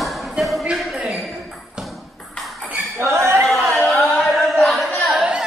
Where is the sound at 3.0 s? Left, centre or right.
Right.